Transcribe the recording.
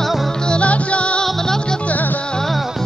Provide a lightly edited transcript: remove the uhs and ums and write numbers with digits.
ጥላቻ ምን አስከተለው?